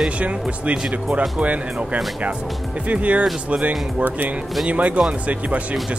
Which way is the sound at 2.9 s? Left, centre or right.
Right.